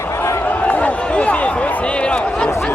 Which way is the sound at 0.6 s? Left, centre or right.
Left.